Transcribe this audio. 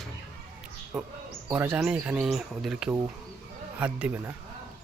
ওরা জানে এখানে ওদের কেউ হাত দেবে না।